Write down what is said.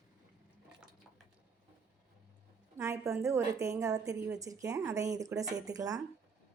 நான் இப்போ வந்து ஒரு தேங்காவை திருவி வச்சுருக்கேன், அதையும் இது கூட சேர்த்துக்கலாம்.